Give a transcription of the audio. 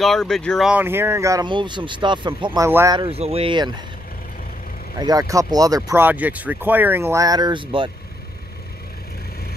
Garbage around here and got to move some stuff and put my ladders away, and I got a couple other projects requiring ladders, but